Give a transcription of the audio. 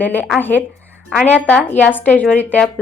आहेत. आणि आता या स्टेजवर इथे आपलं.